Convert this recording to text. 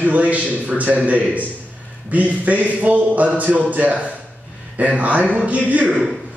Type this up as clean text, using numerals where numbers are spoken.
Tribulation for 10 days. Be faithful until death, and I will give you